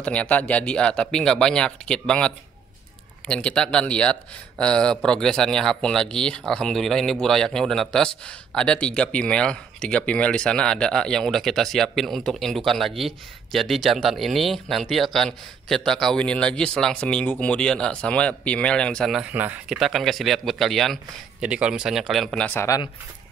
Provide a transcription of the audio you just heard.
Ternyata jadi A, tapi nggak banyak, dikit banget. Dan kita akan lihat progresannya Half Moon lagi. Alhamdulillah ini burayaknya udah netes. Ada 3 female, 3 female di sana ada A yang udah kita siapin untuk indukan lagi. Jadi jantan ini nanti akan kita kawinin lagi selang seminggu kemudian A sama female yang di sana. Nah, kita akan kasih lihat buat kalian. Jadi kalau misalnya kalian penasaran.